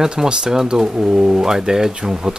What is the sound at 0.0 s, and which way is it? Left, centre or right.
Speech, centre.